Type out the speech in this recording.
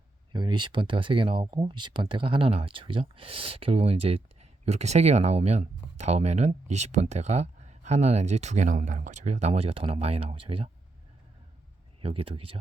여기는 20번대가 3개 나오고 20번대가 하나 나왔죠. 그죠? 결국은 이제 이렇게 3개가 나오면 다음에는 20번대가 하나는 이제 2개 나온다는 거죠. 그죠? 나머지가 더 많이 나오죠. 그죠? 여기도 그죠?